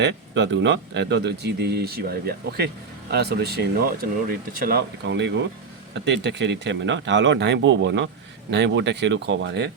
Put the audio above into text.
တော့သူနော်အဲတော့သူအကြီးသေးရှိပါတယ်ဗျ။ Okay အဲ့ဒါဆိုလို့ရှိရင်တော့ကျွန်တော်တို့ဒီတစ်ချက်လောက်ဒီကောင်လေးကိုအသစ်ဓာတ်ခဲလေးထည့်မယ်နော်ဒါတော့9 volt ပေါ့နော်9 volt ဓာတ်ခဲလို့ခေါ်ပါတယ်။